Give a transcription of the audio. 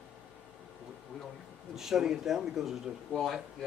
We don't. And shutting it down because there's a Well,